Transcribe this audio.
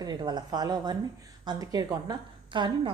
నేను వాళ్ళ ఫాలోవర్ని, అందుకే కొన్నా. కానీ నా.